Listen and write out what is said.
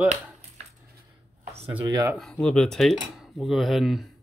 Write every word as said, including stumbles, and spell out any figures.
But since we got a little bit of tape, we'll go ahead and